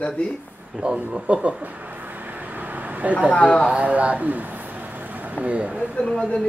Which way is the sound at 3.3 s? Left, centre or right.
Left.